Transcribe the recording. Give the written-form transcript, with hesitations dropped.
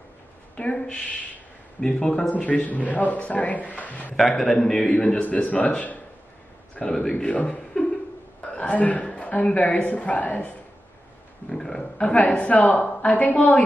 Shh. Need full concentration here. Oh, sorry. The fact that I knew even just this much, it's kind of a big deal. I'm very surprised. Okay. Okay, so I think while we